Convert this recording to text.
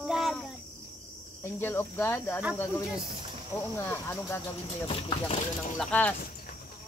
God. Angel of God, anong gagawin niyo? Oo nga, anong gagawin sa'yo? Bibigyan kayo ng lakas.